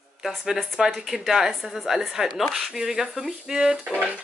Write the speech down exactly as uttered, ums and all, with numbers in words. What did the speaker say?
Dass, wenn das zweite Kind da ist, dass das alles halt noch schwieriger für mich wird. Und